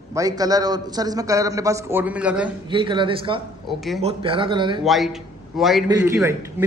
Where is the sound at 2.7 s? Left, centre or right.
Centre.